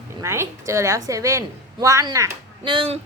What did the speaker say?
เห็นไหม เจอแล้ว seven one น่ะหนึ่ง